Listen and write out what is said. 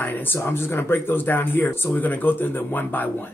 And so I'm just going to break those down here. So we're going to go through them one by one.